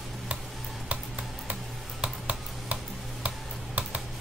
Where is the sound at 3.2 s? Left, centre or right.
Right.